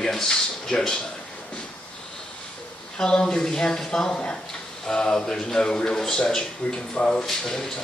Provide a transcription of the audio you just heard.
Against Judge Stein. How long do we have to file that? There's no real statute. We can file it at any time.